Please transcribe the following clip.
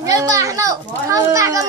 Nhớ ba Hà Nội. Không ta.